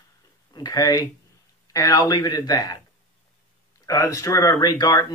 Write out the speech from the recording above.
Okay? And I'll leave it at that. The story by Ray Garton.